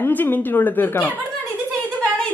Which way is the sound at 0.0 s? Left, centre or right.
Left.